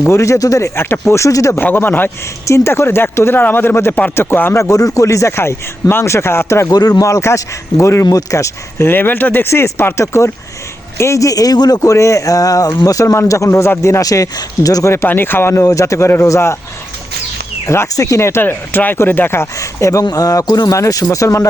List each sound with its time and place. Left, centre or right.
0.0 s speech: left
0.8 s speech: left
1.5 s speech: left
4.6 s speech: left
6.7 s speech: left
7.0 s speech: left
8.9 s speech: left
11.8 s speech: left
14.0 s speech: left
15.0 s speech: left
15.6 s speech: left
17.7 s speech: left
19.5 s speech: left
20.1 s speech: left